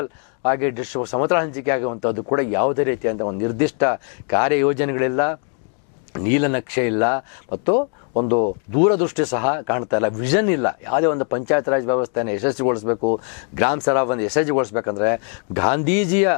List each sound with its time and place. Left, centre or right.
0.0 s speech: left